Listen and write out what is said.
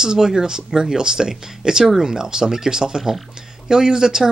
This is where you'll stay. It's your room now, so make yourself at home. You'll use the term.